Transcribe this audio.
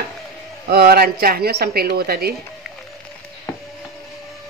Rancahnyo sampelo tadi.